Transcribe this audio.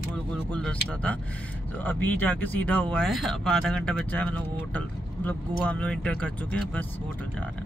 गोल गोल गोल रास्ता था, तो अभी जाके सीधा हुआ है। अब आधा घंटा बचा है, मतलब होटल, मतलब गोवा हम लोग इंटर कर चुके हैं, बस होटल जा रहे हैं।